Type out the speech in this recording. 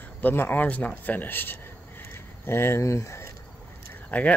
But my arm's not finished. And I got